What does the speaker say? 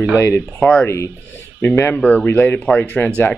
Related party. Remember, related party transaction.